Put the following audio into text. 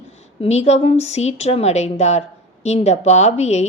மிகவும் சீற்றமடைந்தார். இந்த பாபியை.